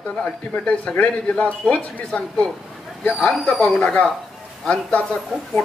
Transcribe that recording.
Ultimate सगळ्यांनी दिला, तोच मी सांगतो की अंत पाहू नका, अंताचा खूप मोठा.